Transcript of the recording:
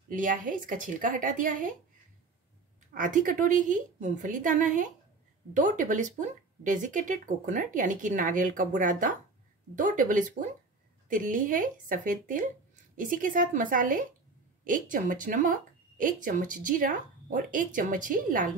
लिया है, इसका छिलका हटा दिया है। आधी कटोरी ही मूंगफली दाना है, 2 tablespoon desiccated coconut यानी कि नारियल का बुरादा, 2 टेबलस्पून तिल्ली है, सफ़ेद तिल। इसी के साथ मसाले, 1 चम्मच नमक, 1 चम्मच जीरा और 1 चम्मच ही लाल।